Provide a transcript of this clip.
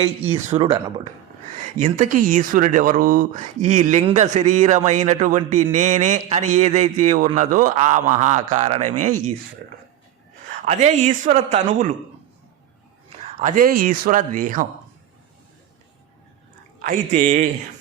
ఈశ్వరుడు అనబడు. ఇంతకీ ఈశ్వరుడు ఎవరు? ఈ లింగ శరీరమైనటువంటి నేనే అని ఏదైతే ఉన్నదో ఆ మహాకారణమే ఈశ్వరుడు. అదే ఈశ్వర తనువులు, అదే ఈశ్వర దేహం. అయితే